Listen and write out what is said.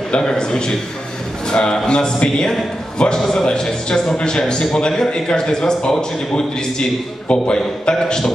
Да, как звучит. На спине. Ваша задача. Сейчас мы включаем секундомер, и каждый из вас по очереди будет трясти попой так, чтобы